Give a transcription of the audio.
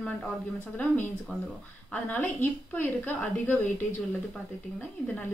Arguments அதெல்லாம் மெயின்ஸுக்கு வந்துடும். அதனால இப்போ இருக்க அதிக வெயிட்டேஜ் உள்ளது பார்த்துக்கிட்டிங்கன்னா இந்த.